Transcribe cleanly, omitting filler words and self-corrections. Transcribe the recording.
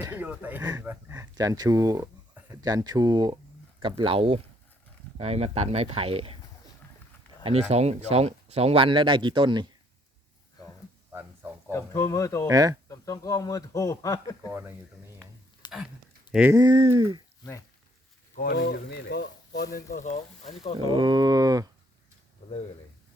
โยเตะไป จานชู จานชูกับเหลา ไม้มาตัดไม้ไผ่ อันนี้2 วันแล้วได้กี่ต้นนี่ 2 วันสองกอง กับโทมือโต เอ๊ะ กับสองกองมือโตมา กอหนึ่งอยู่ตรงนี้ไง เอ๊ะ นี่กอหนึ่งอยู่ตรงนี้เลย กอหนึ่งกอสองอันนี้กอสอง โอ้ เบลอเลย